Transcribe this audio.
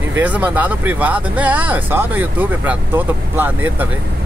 Em vez de mandar no privado, não, é só no YouTube pra todo o planeta ver.